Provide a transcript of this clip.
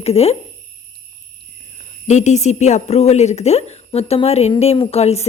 இருக்குது. DTCP approval இருக்குது. மொத்தமாக 2.75.